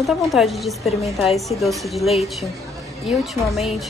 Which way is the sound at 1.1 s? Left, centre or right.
Centre.